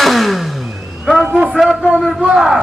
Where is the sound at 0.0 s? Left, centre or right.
Centre.